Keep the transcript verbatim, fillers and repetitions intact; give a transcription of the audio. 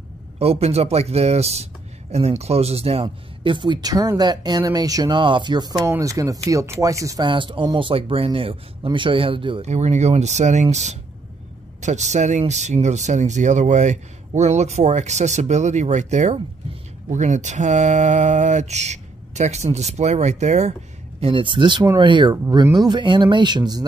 Opens up like this and then closes down. If we turn that animation off, your phone is gonna feel twice as fast, almost like brand new. Let me show you how to do it. Okay, we're gonna go into settings, touch settings. You can go to settings the other way. We're gonna look for accessibility right there. We're gonna touch text and display right there. And it's this one right here, remove animations.